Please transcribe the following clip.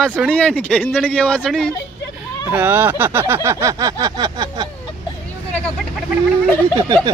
सुनी है इनके इंजन की आवाज सुनी। हाँ।